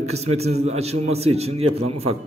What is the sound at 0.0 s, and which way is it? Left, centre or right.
A man's voice, right.